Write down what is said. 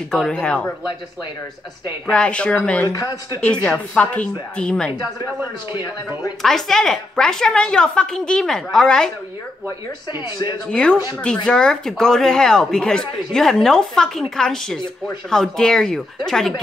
To go to hell. Of legislators a state Brad Sherman is a fucking demon. Felons can't vote. I said it. Brad Sherman, you're a fucking demon, all right? So what you're saying is you deserve to go to hell because you have no fucking conscience. How dare you try to